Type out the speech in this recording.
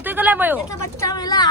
ते का मयो? बच्चा मेला.